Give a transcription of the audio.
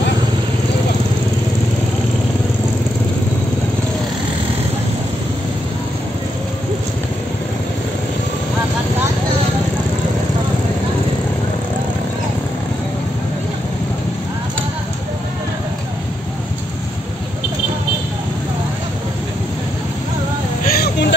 Muntah.